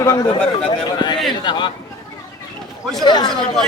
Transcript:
ভাঙবো।